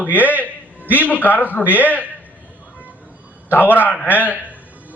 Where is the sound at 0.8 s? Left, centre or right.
Right.